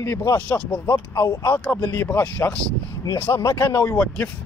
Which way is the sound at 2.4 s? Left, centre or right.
Left.